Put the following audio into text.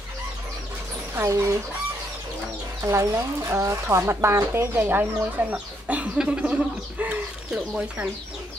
ហើយឥឡូវហ្នឹងទ្រាំអត់បានទេយាយឲ្យមួយសិនមកលក់មួយសិន។